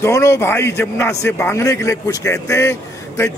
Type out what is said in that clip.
दोनों भाई जमुना से मांगने के लिए कुछ कहते हैं तो।